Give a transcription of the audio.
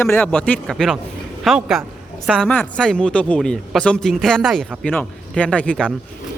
ยมแล้วบ่ติดครับพี่น้องเฮากะสามารถใส่หมูตัวผู้นี่ผสมจริงแทนได้ครับพี่น้องแทนได้คือกัน